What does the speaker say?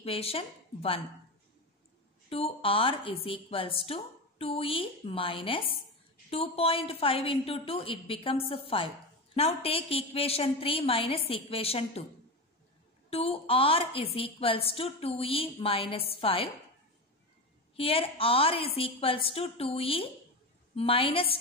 Equation 1. 2R is equals to 2E minus 2.5 into 2, it becomes 5. Now take equation 3 minus equation 2. 2R is equals to 2E minus 5. Here R is equals to 2E minus